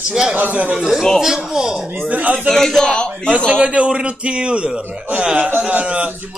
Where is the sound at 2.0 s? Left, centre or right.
Right.